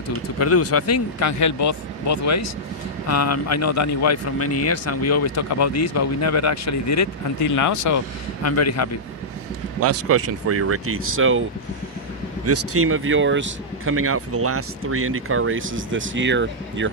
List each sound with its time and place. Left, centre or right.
0.4 s a man's voice: left
9.8 s speech: right
12.4 s speech: right